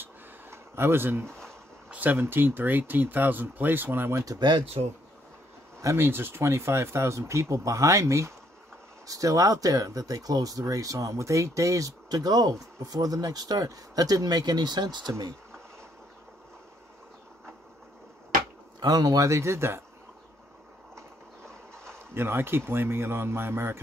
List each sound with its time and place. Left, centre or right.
0.0 s a sound: right
2.1 s speech: right
5.9 s speech: right
18.8 s speech: right
21.5 s a sound: centre
21.9 s speech: right